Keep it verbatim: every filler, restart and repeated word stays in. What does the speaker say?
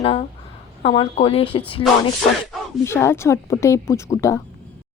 না, আমার কোলে এসেছিল অনেক কষ্ট। বিশাল ছটপটে এই পুচকুটা।